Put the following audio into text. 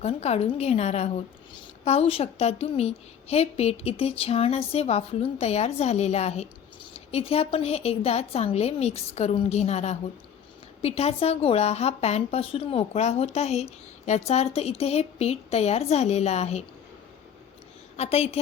काढून घेणार आहोत. पाहू शकता तुम्ही, हे पीठ इथे छान असे वाफलून तयार झालेलं आहे. इथे आपण हे एकदा चांगले मिक्स करून घेणार आहोत. पिठाचा गोळा हा पॅनपासून मोकळा होत आहे, याचा अर्थ इथे हे पीठ तयार झालेलं आहे. आता इथे.